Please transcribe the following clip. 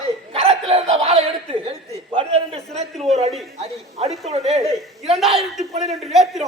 கரத்தில் இருந்த வாளை எடுத்து 12 சிரத்தில் ஒரு அடி அடித்தவுடனே 2012 நேத்திரம்.